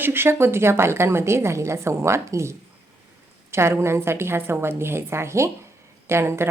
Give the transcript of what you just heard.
शिक्षक व तुझ्या पालकांमध्ये झालेला संवाद लिही. 4 गुणांसाठी हा संवाद लिहायचा आहे. त्यानंतर.